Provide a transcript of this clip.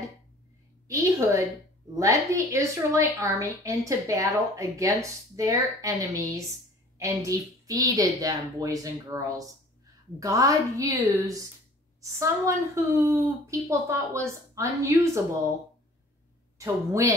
Ehud led the Israelite army into battle against their enemies and defeated them, boys and girls. God used someone who people thought was unusable to win.